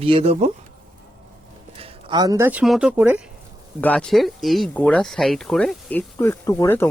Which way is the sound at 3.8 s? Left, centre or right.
Centre.